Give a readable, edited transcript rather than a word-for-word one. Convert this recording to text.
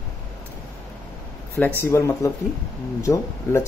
Flexible मतलब कि जो।